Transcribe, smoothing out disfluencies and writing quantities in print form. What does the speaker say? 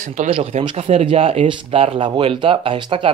Entonces lo que tenemos que hacer ya es dar la vuelta a esta carta.